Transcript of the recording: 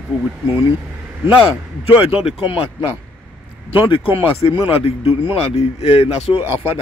With money. Now Joy don dey come out now. Don dey come out say make una dey do, make una dey, na so her father.